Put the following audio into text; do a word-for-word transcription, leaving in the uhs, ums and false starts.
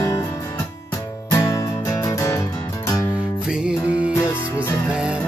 Phineas was a man.